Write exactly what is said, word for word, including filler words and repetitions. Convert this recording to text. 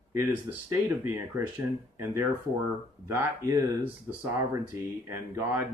It is the state of being a Christian, and therefore that is the sovereignty, and God